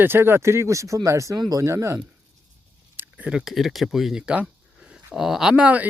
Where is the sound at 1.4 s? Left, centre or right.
Right.